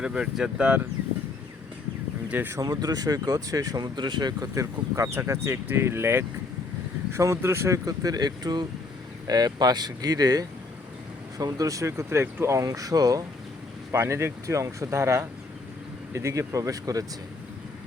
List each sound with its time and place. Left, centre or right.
0.0 s speech: centre
2.3 s speech: right
2.6 s speech: right
4.5 s speech: right
7.9 s speech: right
13.9 s speech: right